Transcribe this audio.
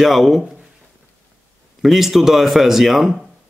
Rozdziału listu do Efezjan.